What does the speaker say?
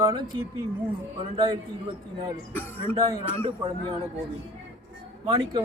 காலம் கிபி 3 2024, 2000 ஆண்டு பழமையான கோவில். மாணிக்க.